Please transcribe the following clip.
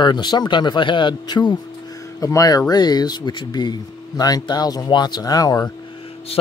Or in the summertime, if I had two of my arrays, which would be 9,000 watts an hour,